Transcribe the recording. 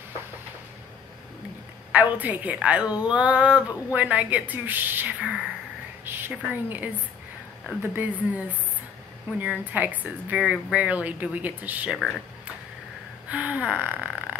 I will take it. I love when I get to shiver. Shivering is the business when you're in Texas. Very rarely do we get to shiver.